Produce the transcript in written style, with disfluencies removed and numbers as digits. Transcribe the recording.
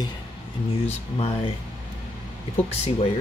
And use my epoxy wire.